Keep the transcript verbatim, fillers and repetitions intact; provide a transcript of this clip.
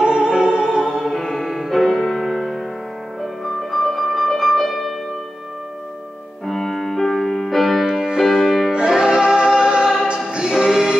At the